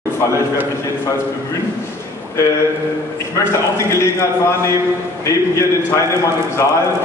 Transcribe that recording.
Falle. Ich werde mich jedenfalls bemühen. Ich möchte auch die Gelegenheit wahrnehmen, neben hier den Teilnehmern im Saal